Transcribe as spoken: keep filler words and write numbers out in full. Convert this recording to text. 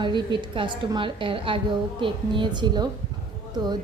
Repeat customer, এর আগেও cake নিয়েছিল। তো।